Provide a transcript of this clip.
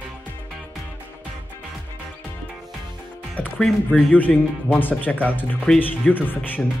At Creem, we're using one-step checkout to decrease user friction